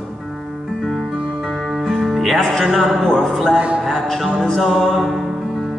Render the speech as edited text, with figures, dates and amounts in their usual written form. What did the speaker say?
The astronaut wore a flag patch on his arm.